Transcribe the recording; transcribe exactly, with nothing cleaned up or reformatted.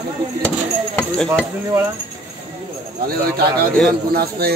তাহলে ওই টাকা দিবেন বোনাস।